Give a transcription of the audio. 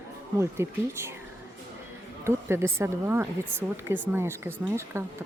Мультипіч. Тут 52% знижки. Знижка.